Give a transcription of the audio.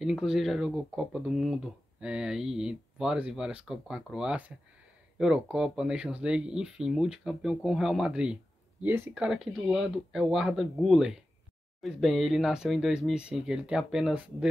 Ele inclusive já jogou Copa do Mundo aí em várias e várias Copas com a Croácia, Eurocopa, Nations League, enfim, multicampeão com o Real Madrid. E esse cara aqui do lado é o Arda Güler. Pois bem, ele nasceu em 2005, ele tem apenas